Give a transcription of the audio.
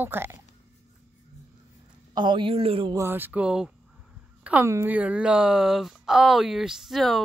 Okay. Oh, you little rascal. Come here, love. Oh, you're so